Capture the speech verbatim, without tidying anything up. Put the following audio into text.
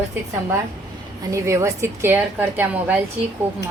व्यवस्थित सांभाळ आणि व्यवस्थित केअर कर त्या मोबाईलची खूप.